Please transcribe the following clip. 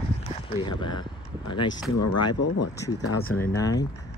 We have a nice new arrival, a 2009.